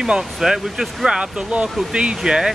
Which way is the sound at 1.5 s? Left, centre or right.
Right.